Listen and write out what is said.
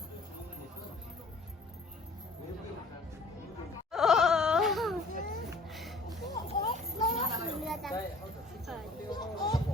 เรือจัง